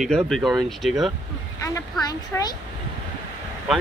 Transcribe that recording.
Digger, big orange digger. And a pine tree.